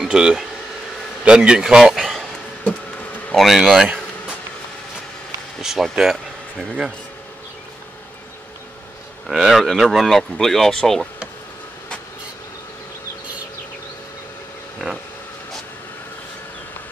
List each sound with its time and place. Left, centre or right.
0.0 s a man's voice: centre
2.6 s a sound: centre
3.3 s speech: centre
3.8 s a sound: centre
5.6 s speech: centre
9.3 s speech: centre